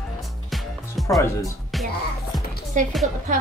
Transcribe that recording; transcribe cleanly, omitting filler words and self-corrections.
Surprises. Yes. So if you've got the purple.